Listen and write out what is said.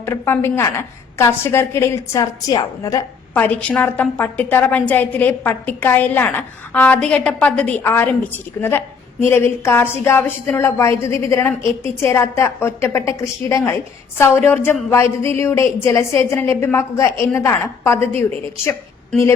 പമ്പിംഗാണ് കർഷകർക്കിടയിൽ ചർച്ചയാവുന്നത്. പരീക്ഷണാർത്ഥം പട്ടിത്തറ പഞ്ചായത്തിലെ പട്ടിക്കായലിലാണ് ആദ്യഘട്ട പദ്ധതി ആരംഭിച്ചിരിക്കുന്നത്. നിലവിൽ കാർഷികാവശ്യത്തിനുള്ള വൈദ്യുതി വിതരണം എത്തിച്ചേരാത്ത ഒറ്റപ്പെട്ട കൃഷിയിടങ്ങളിൽ സൗരോർജം വൈദ്യുതിയിലൂടെ ജലസേചനം ലഭ്യമാക്കുക എന്നതാണ് പദ്ധതിയുടെ ലക്ഷ്യം.